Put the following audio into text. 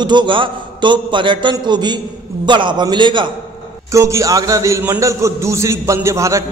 होगा तो पर्यटन को भी बढ़ावा मिलेगा, क्योंकि आगरा रेल मंडल को दूसरी वंदे भारत।